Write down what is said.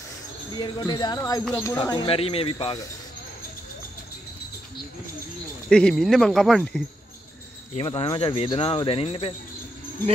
Beer ගොඩේ දානවා ආයි බුරක් බොනවා. සතුන් මැරීමේ විපාක. ඒ හිමින්නේ මං කපන්නේ. එහෙම තමයි මචං වේදනාව දැනෙන්න එපා.